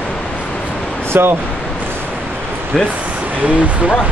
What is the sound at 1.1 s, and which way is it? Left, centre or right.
Speech, right.